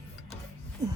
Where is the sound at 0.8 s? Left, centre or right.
Centre.